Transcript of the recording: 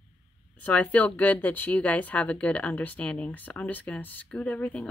So I feel good that you guys have a good understanding. So I'm just going to scoot everything